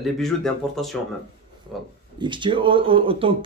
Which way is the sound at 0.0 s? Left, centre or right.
Centre.